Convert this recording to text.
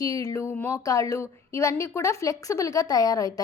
కీళ్ళు, మోకాళ్ళు ఇవన్నీ కూడా ఫ్లెక్సిబుల్గా తయారవుతాయి.